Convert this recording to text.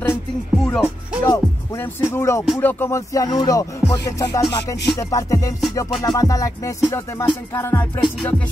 Renting puro, yo, un MC duro, puro como el cianuro. Porque el chandal Mackenzie te parte el MC, yo por la banda like Messi, los demás encaran al presi, yo que.